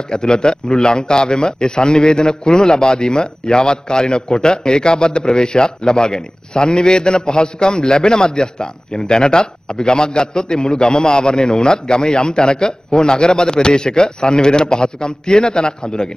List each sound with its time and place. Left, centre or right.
0.1 s a man's voice: centre